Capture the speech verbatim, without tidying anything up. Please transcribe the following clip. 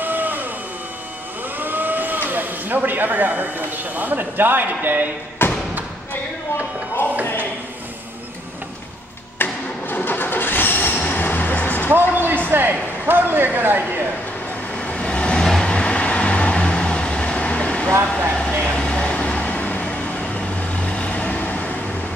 Yeah, because nobody ever got hurt doing shit. I'm gonna die today. Hey, you're the one with the rope name. This is totally safe. Totally a good idea. I'm gonna drop that damn thing.